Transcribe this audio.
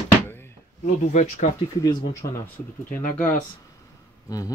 Lodóweczka w tej chwili jest włączona sobie tutaj na gaz.